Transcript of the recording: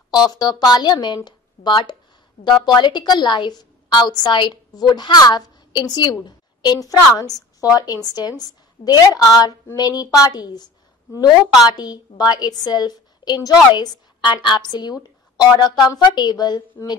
of the parliament, but the political life outside would have ensued. In France, for instance, there are many parties. No party by itself enjoys an absolute or a comfortable